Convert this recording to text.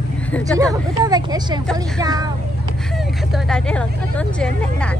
Tsis yog kuv tuaj vacation Florida. Koj tuaj da dej los koj tuaj ntsia neeg na?